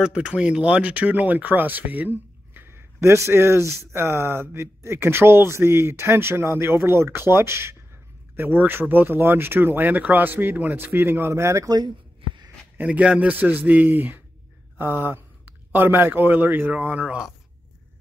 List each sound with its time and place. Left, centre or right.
0.0 s speech: centre; by 11.7 s right
11.7 s a sound: right
12.7 s speech: centre